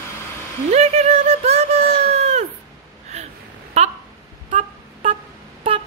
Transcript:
Look at all the bubbles! Pop, pop, pop, pop.